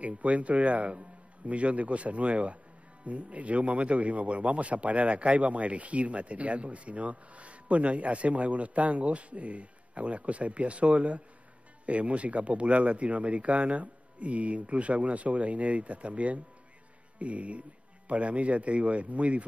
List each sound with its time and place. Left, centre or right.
0.0 s speech: right